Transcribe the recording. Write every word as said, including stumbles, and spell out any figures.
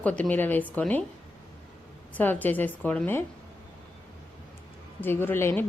కొత్తిమీర వేసుకొని సర్వ్ చేసేసుకోవడమే. జిగురు లేని.